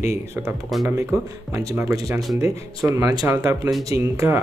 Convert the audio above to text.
So తప్పకుండా మీకు మంచి మార్కులు వచ్చే ఛాన్స్ ఉంది. సో మన ఛానల్ తరపు నుంచి ఇంకా